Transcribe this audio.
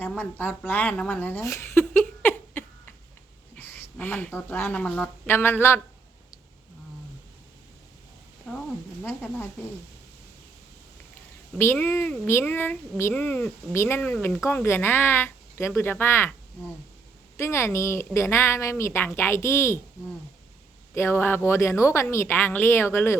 น้ำมันตอดปลา น้ำมันอะไรนะ น้ำมันตอดปลา น้ำมันรถ น้ำมันรถ โอ้ยได้ก็ได้พี่ บินนั่นมันเป็นก้องเดือนหน้าเดือนพฤษภา อืม ซึ่งอันนี้เดือนหน้าไม่มีต่างใจที่ อืม แต่ว่าพอเดือนโน้กันมีต่างเลี้ยวก็เลย